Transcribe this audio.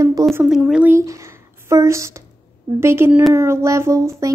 Simple, something really first beginner level thing.